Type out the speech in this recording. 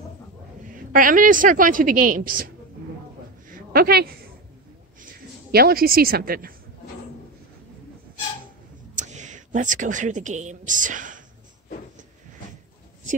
All right, I'm going to start going through the games. Okay. Yell if you see something. Let's go through the games. See,